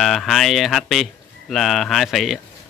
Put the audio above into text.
2 HP là 2,